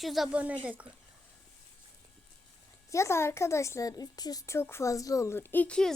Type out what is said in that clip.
300 abone de kur. Ya da arkadaşlar 300 çok fazla olur. 200.